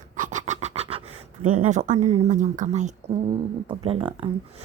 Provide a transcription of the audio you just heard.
Paglalaruan na naman yung kamay ko. Paglalaruan.